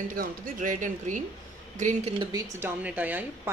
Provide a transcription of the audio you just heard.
గా ఉంటుంది. Red and green, green కింద బీడ్స్ డామినేట్ అయ్యాయి.